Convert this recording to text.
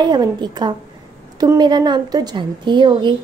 अवंतिका, तुम मेरा नाम तो जानती ही होगी।